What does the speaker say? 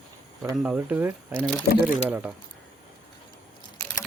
അപ്പോൾ രണ്ടാമത് ഇട്ടത് അതിനേക്കാൾ ചെറിയ ബ്രാലാട്ടാ.